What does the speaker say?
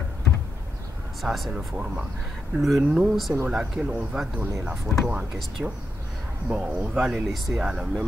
Ça, c'est le format. Le nom selon lequel on va donner la photo en question, bon, on va le laisser à la même.